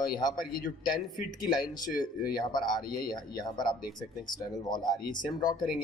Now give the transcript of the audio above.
यहाँ पर ये जो 10 फीट की लाइन यहाँ पर आ रही है, यहाँ पर आप देख सकते हैं एक्सटर्नल वॉल आ रही है, इसे हम ड्रॉ करेंगे।